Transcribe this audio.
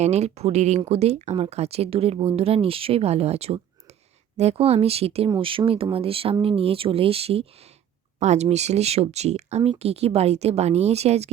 Channel foodie রিঙ্কুদে। আমার কাছের দূরের বন্ধুরা নিশ্চয়ই ভালো আছো। দেখো, আমি শীতের মরশুমে তোমাদের সামনে নিয়ে চলে এসেছি পাঁচমিশালি সবজি। আমি কি কি বাড়িতে বানিয়েছি আজকে।